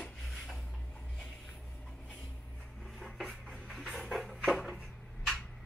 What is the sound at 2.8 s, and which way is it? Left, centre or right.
Dishes, centre.